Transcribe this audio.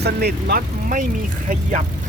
สนิทน็อตไม่มีขยับ